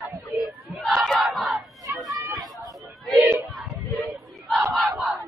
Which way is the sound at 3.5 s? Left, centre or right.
Centre.